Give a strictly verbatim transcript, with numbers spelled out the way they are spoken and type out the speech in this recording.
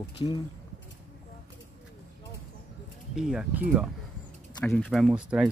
Pouquinho. E aqui, ó, a gente vai mostrar.